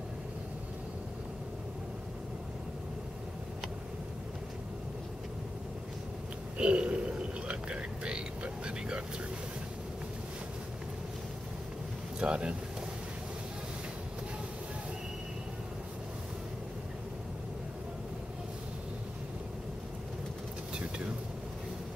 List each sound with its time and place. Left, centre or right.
6.6 s a sound: right
8.6 s vehicle: centre
12.2 s speech: centre